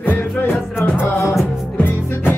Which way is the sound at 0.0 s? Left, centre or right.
Left.